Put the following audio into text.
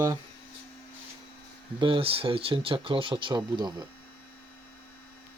Bez cięcia klosza czy obudowy.